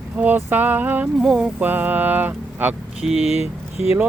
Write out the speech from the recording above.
พอ3 โมงกว่า อัคคีขี่ร